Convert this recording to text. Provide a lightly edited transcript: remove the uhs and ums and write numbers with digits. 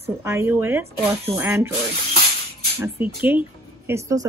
Su iOS o a su Android. Así que estos